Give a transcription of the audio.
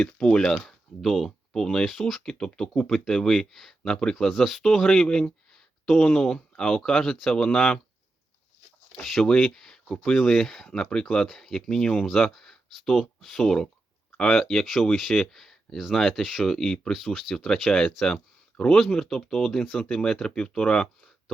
Від поля до повної сушки, тобто купите ви, наприклад, за 100 гривень тону, а окажеться вона, що ви купили, наприклад, як мінімум за 140. А якщо ви ще знаєте, що і при сушці втрачається розмір, тобто 1 см 1,5,